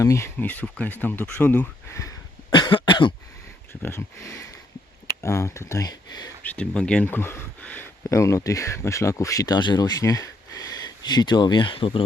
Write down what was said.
Miejscówka jest tam do przodu. Przepraszam. A tutaj przy tym bagienku pełno tych maślaków sitarzy rośnie. Sitowie po prostu.